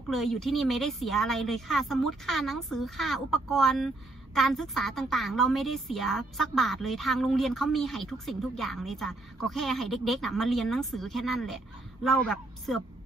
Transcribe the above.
เลยอยู่ที่นี่ไม่ได้เสียอะไรเลยค่าสมุดค่าหนังสือค่าอุปกรณ์การศึกษาต่างๆ เราไม่ได้เสียสักบาทเลยทางโรงเรียนเขามีให้ทุกสิ่งทุกอย่างเลยจ้ะก็แค่ให้เด็กๆนะมาเรียนหนังสือแค่นั้นแหละ เราแบบเสือ